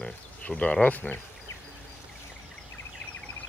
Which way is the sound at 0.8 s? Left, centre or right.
Left.